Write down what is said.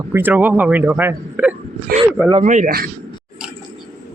કૂતરો વહવા માંડ્યો ભાઈ, ભલા મર્યા.